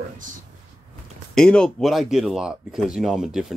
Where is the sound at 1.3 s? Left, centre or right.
Centre.